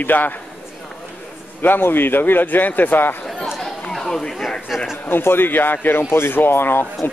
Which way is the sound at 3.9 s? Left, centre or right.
Centre.